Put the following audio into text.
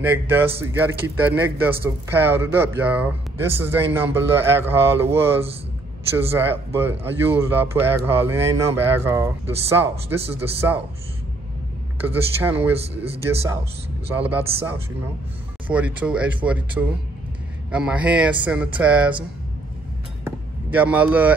Neck duster, you gotta keep that neck duster powdered up, y'all. This is ain't nothing but little alcohol. It was Chizap, but I used it, I put alcohol. It ain't nothing but alcohol. The sauce, this is the sauce. Cause this channel is get sauce. It's all about the sauce, you know. 42, H42. Got my hand sanitizer. Got my little